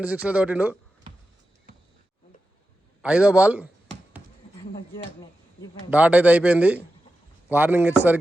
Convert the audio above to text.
సిక్స్లు అయితే కొట్టిండు. ఐదో బాల్ డాట్ అయితే అయిపోయింది. వార్నింగ్ ఇచ్చేసరికి.